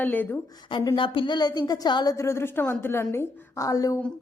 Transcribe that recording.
లేదు. అండ్ నా పిల్లలు అయితే ఇంకా చాలా దురదృష్టవంతులండి. వాళ్ళు.